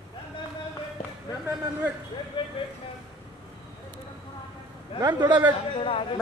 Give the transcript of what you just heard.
Ma'am ma'am ma'am wait, ma'am थोड़ा wait.